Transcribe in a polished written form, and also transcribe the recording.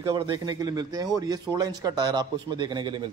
Cover देखने के लिए मिलते हैं और ये 16 इंच का टायर आपको इसमें देखने के लिए मिलता है।